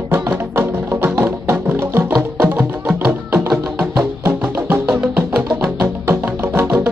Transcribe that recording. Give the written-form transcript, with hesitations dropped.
(no speech)